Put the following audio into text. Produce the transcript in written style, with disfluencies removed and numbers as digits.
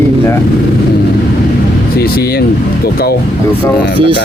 นะ 44ยังตัวเก่า ตัวเก่า แล้วก็